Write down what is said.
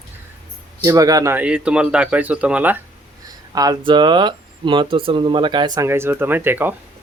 हे बघा ना, हे तुम्हाला दाखवायचं होतं मला आज. महत्त्वाचं म्हणजे तुम्हाला काय सांगायचं होतं माहिती आहे का हो?